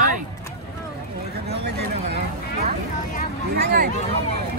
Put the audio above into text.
Hai.